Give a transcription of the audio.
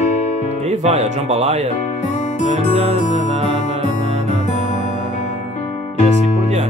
E aí vai, a jambalaya. E assim por diante.